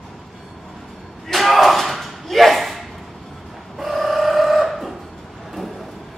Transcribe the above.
Ja! Yes!